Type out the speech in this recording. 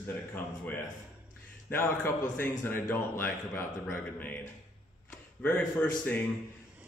That it comes with. Now a couple of things that I don't like about the RuggedMade. Very first thing